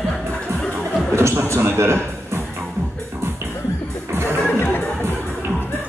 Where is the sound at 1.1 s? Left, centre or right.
Right.